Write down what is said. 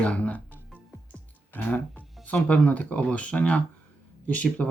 Są pewne tylko obostrzenia. Jeśli